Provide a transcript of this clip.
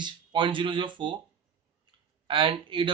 0.004 and